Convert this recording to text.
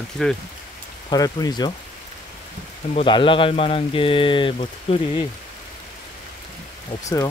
않기를 바랄 뿐이죠. 뭐 날아갈 만한 게 뭐 특별히 없어요.